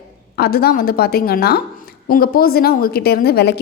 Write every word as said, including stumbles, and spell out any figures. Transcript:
அதுதான் வந்து பார்த்திங்கன்னா உங்கள் பர்சனை உங்ககிட்ட இருந்து விலக்கி.